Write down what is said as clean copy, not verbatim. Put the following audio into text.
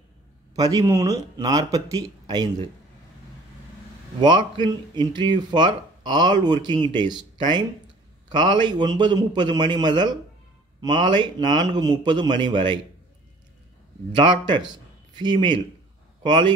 13:45. Walk in interview for all working days. Time காலை 9:30 மணி முதல் மாலை 4:30 மணி வரை. Doctors female.